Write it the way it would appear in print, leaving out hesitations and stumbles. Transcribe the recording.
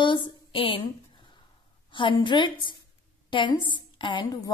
In hundreds, tens and